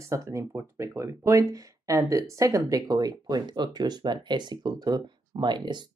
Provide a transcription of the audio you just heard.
It's not an important breakaway point. And the second breakaway point occurs when s equal to minus